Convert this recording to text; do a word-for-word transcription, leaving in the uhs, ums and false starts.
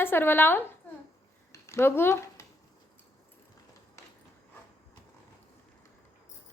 सर्व लावून बघू.